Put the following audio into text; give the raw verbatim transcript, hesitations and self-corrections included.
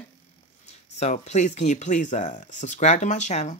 So please, can you please, uh, subscribe to my channel?